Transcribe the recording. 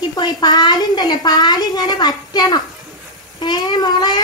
പോയി പാലുണ്ടല്ലേ, പാലിങ്ങനെ വറ്റണം. മോളെ.